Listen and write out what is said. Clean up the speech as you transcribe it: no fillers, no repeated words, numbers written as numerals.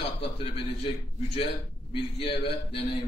atlattırabilecek güce, bilgiye ve deneyime.